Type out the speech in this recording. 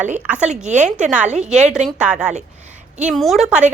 అసలు ఏం తినాలి, ఏ డ్రింక్ తాగాలి, ఈ మూడు.